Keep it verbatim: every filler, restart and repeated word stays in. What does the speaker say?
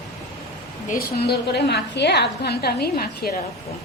বেশ সুন্দর করে মাখিয়ে আধ ঘন্টা আমি মাখিয়ে রাখবো।